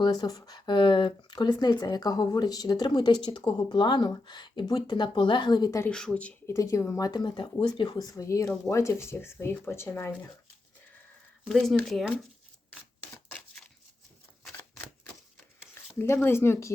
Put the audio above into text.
Колісниця, яка говорить, що дотримуйтесь чіткого плану і будьте наполегливі та рішучі, і тоді ви матимете успіх у своїй роботі, всіх своїх починаннях. Близнюки. Для близнюків.